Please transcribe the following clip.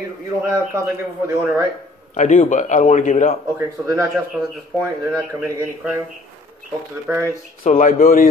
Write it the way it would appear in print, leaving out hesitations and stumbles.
You don't have contact info for the owner, right? I do, but I don't want to give it out. Okay, so they're not trespassing at this point. They're not committing any crime. Spoke to the parents. So liability.